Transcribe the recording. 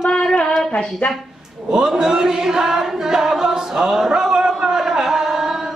마라. 다시 시작. 오늘이 간다고 서러워 마라.